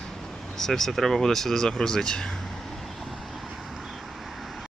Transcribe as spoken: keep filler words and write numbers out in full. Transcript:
Це все треба буде сюди загрузити.